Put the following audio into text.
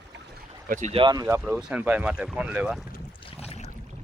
પછી જવાનું છે આપણે હુસેનભાઈ માટે ફોન લેવા.